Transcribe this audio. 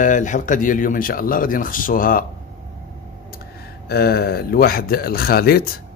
الحلقة ديال اليوم ان شاء الله غادي نخصوها لواحد الخليط.